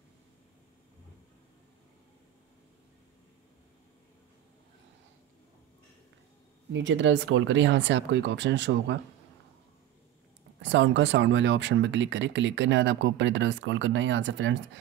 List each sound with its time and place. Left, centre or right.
6.7 s speech: right
10.6 s speech: right